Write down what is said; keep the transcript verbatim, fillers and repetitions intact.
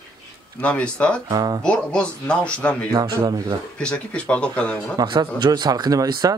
Намеистад, бор боз нав шудан мегирад. Нав шудан мегирад. Пешакӣ пешпардохт кардан мемонад. Мақсад, ҷои салқинӣ ба истад.